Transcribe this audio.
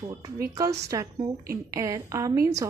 Vehicles that move in air are means of